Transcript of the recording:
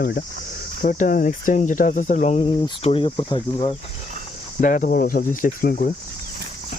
এটা তো একটা নেক্সট টাইম যেটা আস্তে আস্তে লং স্টোরির ওপর থাকবে বা দেখাতে পারবো সব জিনিসটা এক্সপ্লেন করে।